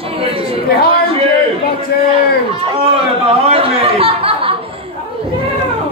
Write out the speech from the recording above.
Behind you, Matthew! Oh, they're behind me!